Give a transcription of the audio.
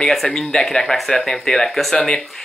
Még egyszer mindenkinek meg szeretném tényleg köszönni.